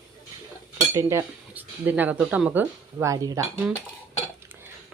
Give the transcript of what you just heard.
പുട്ടിന്റെ ഇതിനകത്തോട്ട് നമുക്ക് വാരിയിടാം.